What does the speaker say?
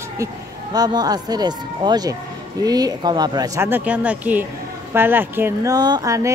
Vamos a hacer eso. Oye, y como aprovechando que ando aquí, para las que no han